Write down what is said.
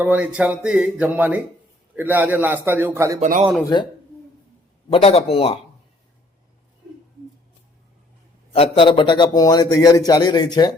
કરવાની ઈચ્છા નથી જમવાની, એટલે આજે નાસ્તા જેવું ખાલી બનાવવાનું છે, બટાકા પૌવા. અત્યારે બટાકા પૌવાની તૈયારી ચાલી રહી છે.